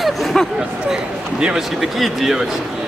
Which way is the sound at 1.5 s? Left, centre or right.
Centre.